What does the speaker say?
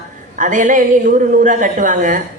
அதையெல்லாம் எண்ணி 100 100ஆக கட்டுவாங்க.